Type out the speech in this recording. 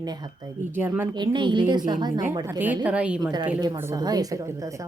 ಎಣ್ಣೆ ಹಾಕ್ತಾ ಇದ್ದೀನಿ. ಈ ಜರ್ಮನ್ ಎಣ್ಣೆ ಇಲ್ಲದೆ ಸಹ ನಾವು ಅದೇ ಥರ ಈ ಮಡಿಕೆಯಲ್ಲೂ ಸಹ ಎಫೆಕ್ಟ್ ಇರುತ್ತೆ.